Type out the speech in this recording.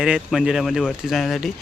आहेत मंदिरामध्ये वरती जाण्यासाठी.